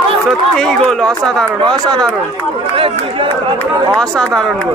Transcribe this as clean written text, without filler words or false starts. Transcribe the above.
সত্যিই গোল, অসাধারণ অসাধারণ অসাধারণ গোল।